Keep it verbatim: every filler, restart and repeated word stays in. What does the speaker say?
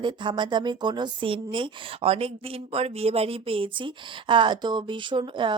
থামাথামির কোনো সিন নেই। অনেক দিন পর বিয়ে বাড়ি পেয়েছি, তো ভীষণ।